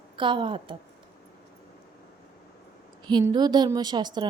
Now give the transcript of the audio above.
का वाहतात? हिंदू धर्मशास्त्रा.